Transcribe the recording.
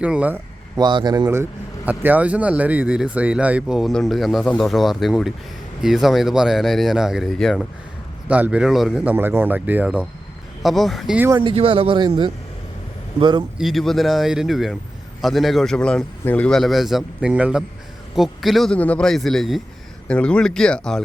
ഉള്ള വാഹനങ്ങൾ അത്യാവശ്യം നല്ല രീതിയിൽ സെയിലായി പോകുന്നുണ്ട് എന്ന സന്തോഷ വാർത്തയും കൂടി ഈ സമയത്ത് പറയാനായിട്ട് ഞാൻ ആഗ്രഹിക്കുകയാണ്. താല്പര്യമുള്ളവർക്ക് നമ്മളെ കോൺടാക്ട് ചെയ്യാം കേട്ടോ. അപ്പോൾ ഈ വണ്ടിക്ക് വില പറയുന്നത് വെറും 20,000 രൂപയാണ്. അത് നെഗോഷ്യബിളാണ്. നിങ്ങൾക്ക് വില പേശാം. നിങ്ങളുടെ കൊക്കിലൊതുങ്ങുന്ന പ്രൈസിലേക്ക് നിങ്ങൾക്ക് വിളിക്കുക.